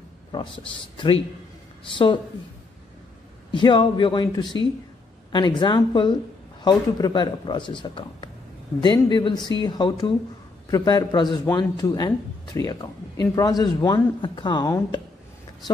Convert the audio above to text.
Process 3. So here we are going to see an example how to prepare a process account. Then we will see how to prepare process 1, 2 and 3 account. In process 1 account, so